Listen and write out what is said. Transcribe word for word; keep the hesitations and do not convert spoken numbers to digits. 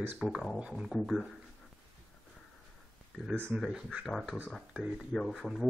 Facebook auch und Google. Die wissen, welchen Status-Update ihr von wo.